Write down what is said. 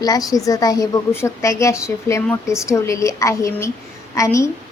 शिजत आहे, बघू शकता गॅसची फ्लेम मोठीच ठेवलेली आहे मी आणि.